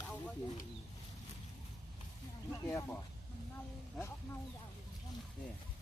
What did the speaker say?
มันแก่บ่ มันเน่า ฮะ ออกเน่าจะเอาอยู่ นี่